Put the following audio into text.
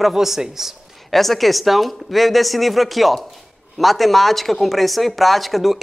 Para vocês. Essa questão veio desse livro aqui, ó, Matemática, Compreensão e Prática, do